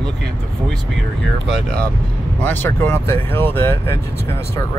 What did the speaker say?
Looking at the Voicemeeter here, but when I start going up that hill, that engine's going to start